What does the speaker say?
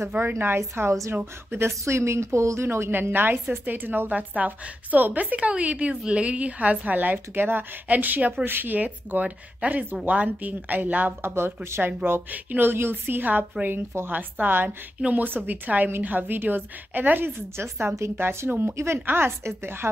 A very nice house, you know, with a swimming pool, you know, in a nice estate and all that stuff. So basically, this lady has her life together and she appreciates God. That is one thing I love about Christine Rop. You know, you'll see her praying for her son, you know, most of the time in her videos. And that is just something that, you know, even us as the